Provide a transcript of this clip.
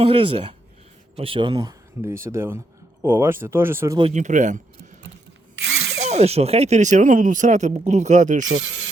Гризе. Ось, ну, дивіться, де воно. О, бачите, теж свердло Дніпро М. Але що, хейтери все одно будуть срати, бо будуть казати, що.